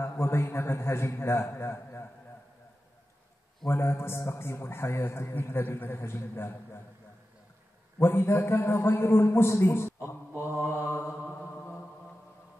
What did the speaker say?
وبين منهج الله، ولا تستقيم الحياة إلا بمنهج الله. وإذا كان غير المسلم. الله.